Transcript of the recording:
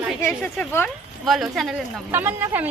থেকে এসেছে বোন, বলো চ্যানেলের নাম। তামান্না ফ্যামিলি।